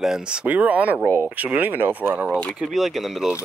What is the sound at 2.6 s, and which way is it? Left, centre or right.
Speech, centre.